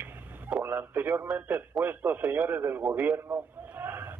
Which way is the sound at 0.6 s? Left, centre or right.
Right.